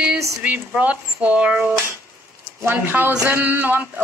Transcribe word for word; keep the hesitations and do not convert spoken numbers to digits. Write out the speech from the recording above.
This we brought for one thousand one.